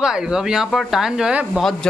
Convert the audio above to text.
Guys अब यहाँ पर टाइम जो है बहुत।